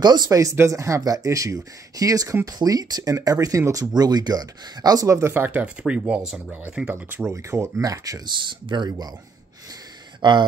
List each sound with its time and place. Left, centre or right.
0.0 s speech: right
0.4 s speech: right
3.8 s speech: right
5.0 s speech: right
5.3 s speech: right
7.2 s speech: right
7.8 s speech: right
8.5 s speech: right
10.2 s speech: right